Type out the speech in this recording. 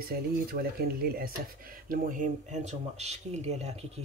ساليت، ولكن للأسف. المهم هانتوما الشكل ديالها كي.